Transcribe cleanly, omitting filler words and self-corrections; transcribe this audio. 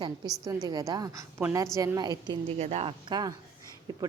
కనిపిస్తుంది కదా, పునర్జన్మ ఎత్తింది కదా అక్క. ఇప్పుడు.